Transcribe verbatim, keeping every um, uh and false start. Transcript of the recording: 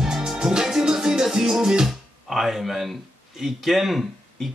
Hun ringer til mig sent og siger, hun vil. Ej, mand. Igen.